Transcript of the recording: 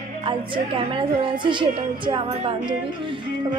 আর যে ক্যামেরা ধরে আছে সেটা হচ্ছে আমার বান্ধবী। তোমরা।